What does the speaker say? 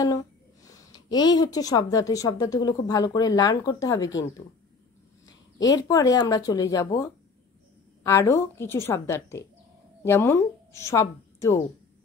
এই হচ্ছে শব্দার্থ। এই শব্দার্থগুলো খুব ভালো করে লার্ন করতে হবে কিন্তু। এরপরে আমরা চলে যাব আরও কিছু শব্দার্থে, যেমন শব্দ।